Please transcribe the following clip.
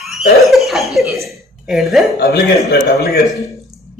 ఏంటిది? Application application.